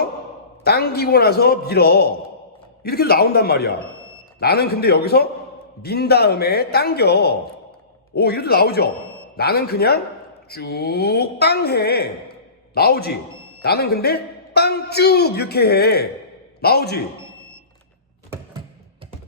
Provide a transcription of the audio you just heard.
당기고 나서 밀어. 이렇게도 나온단 말이야. 나는 근데 여기서 민 다음에 당겨. 오, 이렇게 나오죠? 나는 그냥 쭉 빵 해. 나오지? 나는 근데 빵 쭉 이렇게 해. 나오지?